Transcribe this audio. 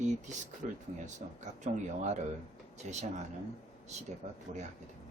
이 디스크를 통해서 각종 영화를 재생하는 시대가 도래하게 됩니다.